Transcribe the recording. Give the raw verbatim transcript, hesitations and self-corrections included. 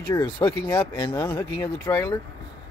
Is hooking up and unhooking of the trailer.